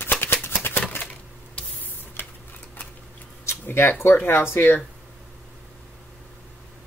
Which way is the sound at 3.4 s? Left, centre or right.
Left.